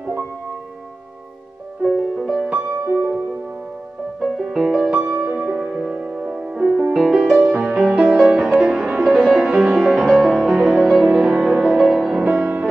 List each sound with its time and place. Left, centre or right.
1.8 s music: centre
2.9 s music: centre
4.2 s music: centre
12.3 s music: right